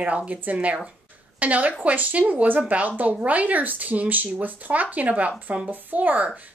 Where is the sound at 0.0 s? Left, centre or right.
Right.